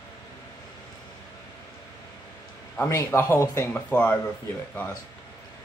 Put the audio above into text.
I'm gonna eat the whole thing before I review it, guys.